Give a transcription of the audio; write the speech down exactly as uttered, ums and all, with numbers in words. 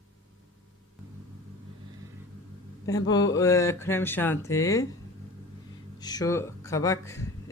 Ben bu e, krem şantiyi şu kabak.